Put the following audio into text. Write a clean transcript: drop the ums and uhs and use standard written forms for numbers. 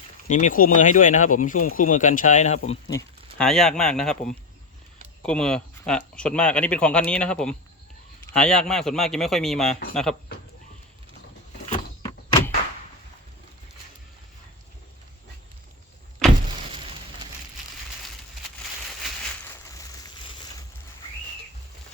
นี่มีคู่มือให้ด้วยนะครับ ผมคู่มือการใช้นะครับ ผมนี่หายากมากนะครับ ผม คู่มืออ่ะส่วนมากอันนี้เป็นของคันนี้นะครับ ผม หายากมากส่วนมากจะไม่ค่อยมีมานะครับ